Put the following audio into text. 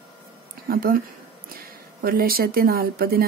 അപ്പം 1,40,000.